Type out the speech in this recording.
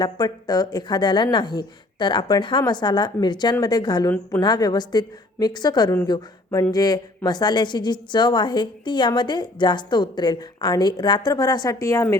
पटतं, एखाद्याला नाही. तर आपण हा मसाला मिरच्यांमध्ये घालून पुन्हा व्यवस्थित मिक्स करून घेऊ, म्हणजे मसाल्याची जी चव आहे ती यामध्ये जास्त उतरेल. आणि रात्रभरासाठी या.